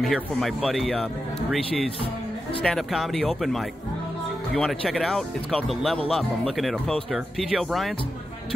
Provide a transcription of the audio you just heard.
I'm here for my buddy Rishi's stand-up comedy open mic. If you want to check it out, it's called The Level Up. I'm looking at a poster. PJ O'Brien's,